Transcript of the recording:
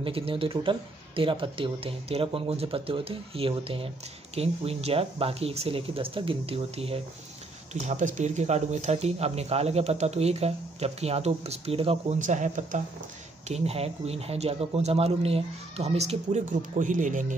में कितने होते हैं टोटल? 13 पत्ते होते हैं। 13 कौन कौन से पत्ते होते हैं? ये होते हैं किंग, क्वीन, जैक, बाकी 1 से लेकर 10 तक गिनती होती है। तो यहाँ पर स्पेड के कार्ड हुए 13। अब निकाला गया पत्ता तो एक है, जबकि यहाँ तो स्पेड का कौन सा है पत्ता, किंग है, क्वीन है, जैक का कौन सा मालूम नहीं है। तो हम इसके पूरे ग्रुप को ही ले लेंगे।